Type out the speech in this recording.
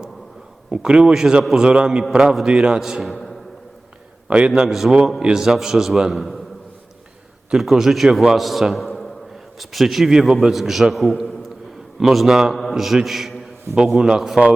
Ukryło się za pozorami prawdy i racji, a jednak zło jest zawsze złem. Tylko życie w łasce, w sprzeciwie wobec grzechu, można żyć Bogu na chwałę.